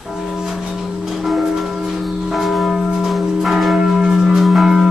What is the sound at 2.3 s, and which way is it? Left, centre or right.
Church bell, centre.